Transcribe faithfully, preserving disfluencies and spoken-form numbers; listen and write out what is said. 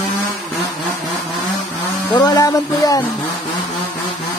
Puro halaman po yan.